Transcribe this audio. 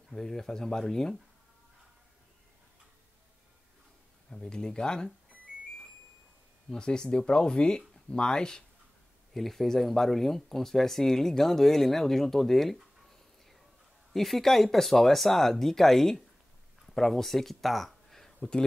Veja, vai fazer um barulhinho. Acabei de ligar, né? Não sei se deu para ouvir, mas ele fez aí um barulhinho, como se estivesse ligando ele, né? O disjuntor dele. E fica aí, pessoal, essa dica aí para você que está utilizando.